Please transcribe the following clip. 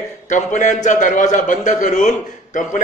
कंपन्यांचा दरवाजा बंद करून कंपन्या.